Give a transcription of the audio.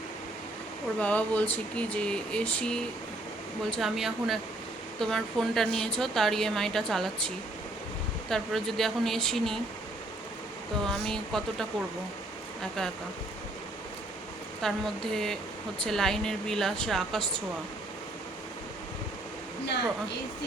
ওর বাবা বলছে কি যে এসি, বলছে আমি এখন তোমার ফোনটা নিয়েছো তার ইএমআইটা চালাচ্ছি, তারপরে যদি এখন এসি নিই তো আমি কতটা করব একা একা, তার মধ্যে হচ্ছে লাইনের বিল আসে আকাশ ছোঁয়া। না, এসি।